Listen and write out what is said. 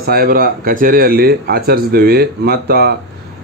ಸಾಹೇಬರ ಕಚೇರಿಯಲ್ಲಿ ಆಚರಿಸಿದ್ವಿ. ಮತ್ತು.